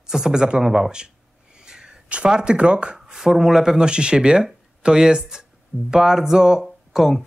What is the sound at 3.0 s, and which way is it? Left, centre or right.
Speech, centre.